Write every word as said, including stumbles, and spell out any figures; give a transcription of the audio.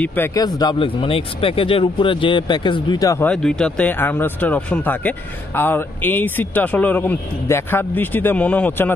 Package, double x, মানে x প্যাকেজের উপরে যে প্যাকেজ দুইটা হয়, দুইটাতে আর্মরেস্টের অপশন থাকে। আর এই সিটটা আসলে ওরকম দেখার দৃষ্টিতে মনে হচ্ছে না।